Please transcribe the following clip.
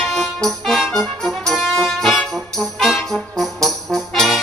(no speech)